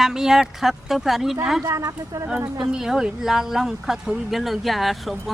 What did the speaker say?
আমি আর থাকতে পারি না। তুমি ওই লাল লঙ্কা তুল গেল যা আসো।